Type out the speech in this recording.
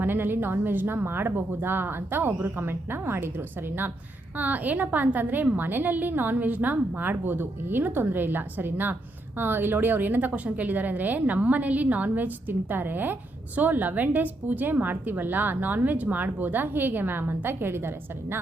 ಮನೆಯಲ್ಲಿ ನಾನ್ ವೆಜ್ನ ಮಾಡಬಹುದಾ ಅಂತ ಒಬ್ಬರು ಕಮೆಂಟ್ನ ಮಾಡಿದರು, ಸರಿನಾ? ಏನಪ್ಪ ಅಂತಂದರೆ ಮನೆಯಲ್ಲಿ ನಾನ್ ವೆಜ್ನ ಮಾಡ್ಬೋದು, ಏನು ತೊಂದರೆ ಇಲ್ಲ, ಸರಿನಾ? ಇಲ್ಲಿ ನೋಡಿ, ಅವ್ರು ಏನಂತ ಕ್ವಶನ್ ಕೇಳಿದ್ದಾರೆ ಅಂದರೆ, ನಮ್ಮ ಮನೇಲಿ ನಾನ್ ವೆಜ್ ತಿಂತಾರೆ, ಸೊ 11 ಡೇಸ್ ಪೂಜೆ ಮಾಡ್ತೀವಲ್ಲ, ನಾನ್ ವೆಜ್ ಮಾಡ್ಬೋದಾ ಹೇಗೆ ಮ್ಯಾಮ್ ಅಂತ ಕೇಳಿದ್ದಾರೆ, ಸರಿನಾ?